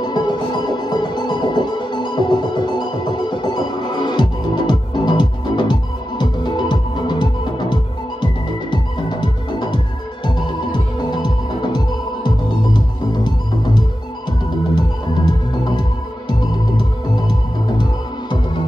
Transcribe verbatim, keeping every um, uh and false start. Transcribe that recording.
(no speech)